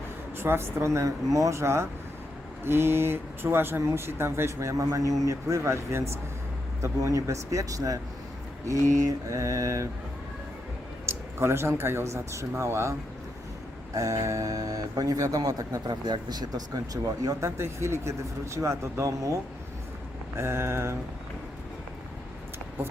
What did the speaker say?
Szła w stronę morza i czuła, że musi tam wejść. Moja mama nie umie pływać, więc to było niebezpieczne. I koleżanka ją zatrzymała, bo nie wiadomo tak naprawdę, jakby się to skończyło. I od tamtej chwili, kiedy wróciła do domu,